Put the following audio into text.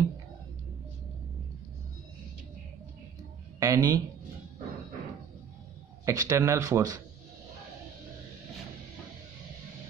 Any external force.